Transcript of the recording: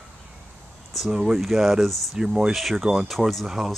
So what you got is your moisture going towards the house.